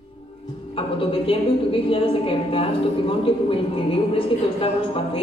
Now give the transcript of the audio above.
Από τον Δεκέμβριο του 2017, στο τιμόνι του επιμελητηρίου βρίσκεται ο Σταύρος Σπαθής.